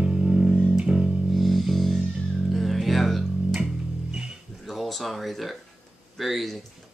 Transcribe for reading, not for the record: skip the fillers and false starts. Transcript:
And there you have it. The whole song right there. Very easy.